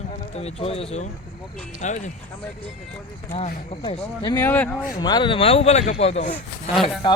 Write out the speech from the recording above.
તમે જોયો છો, આવે છે. ના ના, કપાય છે. તમે હવે મારે ને મારું ભલે કપાવતો.